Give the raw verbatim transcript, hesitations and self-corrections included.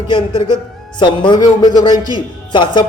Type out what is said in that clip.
अंतर्गत संभाव्य उमेदवारांची चाचपणी.